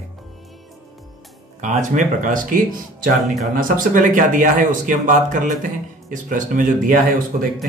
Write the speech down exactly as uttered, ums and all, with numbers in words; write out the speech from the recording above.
कांच में प्रकाश की चाल निकालना। सबसे पहले क्या दिया है उसकी हम बात कर लेते हैं। इस प्रश्न में जो दिया है उसको देखते हैं।